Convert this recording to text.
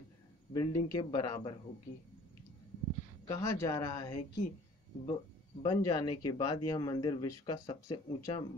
Building के बराबर होगी। कहा जा रहा है कि बन जाने के बाद यह मंदिर विश्व का सबसे ऊंचा।